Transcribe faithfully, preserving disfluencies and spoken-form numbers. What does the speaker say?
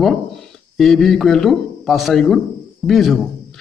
A B equal to পাঁচ চাৰি গুণ বিছ হ'ব।